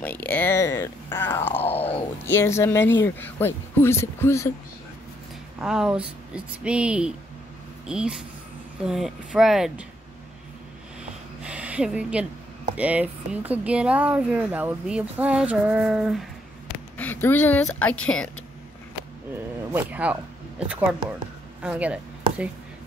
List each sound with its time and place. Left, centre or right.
0.0 s speech: centre
1.8 s speech: left
2.2 s speech: centre
5.6 s speech: centre
11.4 s a sound: centre
12.7 s a woman's voice: centre
19.7 s speech: centre